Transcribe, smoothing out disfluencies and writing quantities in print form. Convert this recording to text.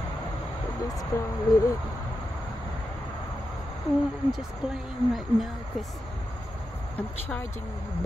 That's probably it. Oh, I'm just playing right now because I'm charging.